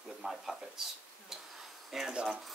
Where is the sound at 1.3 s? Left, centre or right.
Centre.